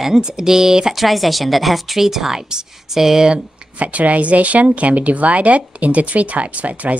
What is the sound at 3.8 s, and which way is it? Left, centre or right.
Speech, right.